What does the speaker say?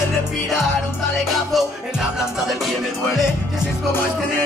Respirar un talegazo en la planta del pie me duele, y así es como es tener.